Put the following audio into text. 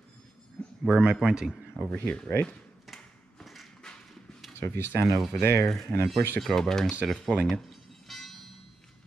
Where am I pointing? Over here, right? So if you stand over there and then push the crowbar instead of pulling it,